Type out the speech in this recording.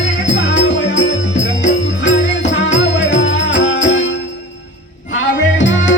सावळा, रंग तुझा रे सावळा, भावे.